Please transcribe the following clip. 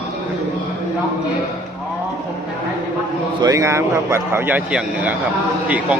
สวยงามครับวัดเขายายเชียงเหนือครับ ที่คลอง